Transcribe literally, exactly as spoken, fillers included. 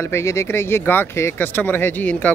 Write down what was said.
पे ये देख रहे हैं, ये गाहक है, कस्टमर है जी, इनका।